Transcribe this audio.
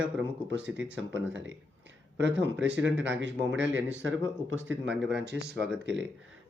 प्रमुख उपस्थितीत संपन्न झाले. प्रथम प्रेसिडेंट नागेश बोमड्याल यांनी सर्व उपस्थित मान्यवरांचे स्वागत केले.